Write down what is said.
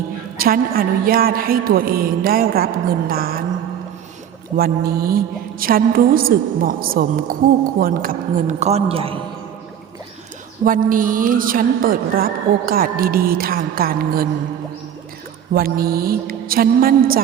ฉันอนุญาตให้ตัวเองได้รับเงินล้าน วันนี้ฉันรู้สึกเหมาะสมคู่ควรกับเงินก้อนใหญ่ วันนี้ฉันเปิดรับโอกาสดีๆ ทางการเงิน วันนี้ฉันมั่นใจ